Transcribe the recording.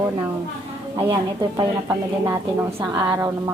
Ng, ayan, ito pa yung napamili natin ng isang araw ng.